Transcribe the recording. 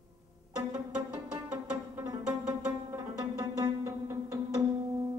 (no speech)